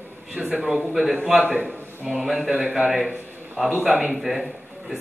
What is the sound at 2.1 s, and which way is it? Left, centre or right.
A man's voice, centre.